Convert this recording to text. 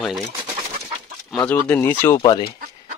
হয় নাই, মাঝে মধ্যে নিচেও পারে।